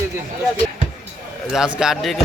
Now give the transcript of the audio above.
আজকে আড্ডি।